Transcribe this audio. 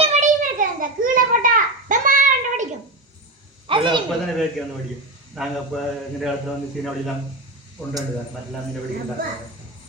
வெடியும் இருக்கு. அந்த கீழே போட்டா டமான்னு வெடிக்கும். எல்லாம் இப்போ தானே வேடிக்கை வந்து வடிக்கும். நாங்கள் இப்போ எங்கள் காலத்தில் வந்து சீன வடிலாம் ஒன்று ரெண்டு தான், மற்றெல்லாம் மீன் வடிக்கும்.